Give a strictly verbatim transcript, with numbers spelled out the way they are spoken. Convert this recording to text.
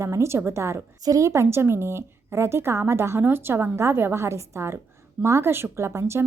అని చెబుతారు. శ్రీ పంచమిని రతి కామ దహనోత్సవంగా వ్యవహరిస్తారు. మాఘ శుక్ల పంచమి.